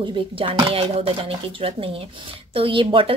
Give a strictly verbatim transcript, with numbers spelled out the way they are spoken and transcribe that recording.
कुछ भी जाने या इधर उधर जाने की जरूरत नहीं है। तो ये बॉटल।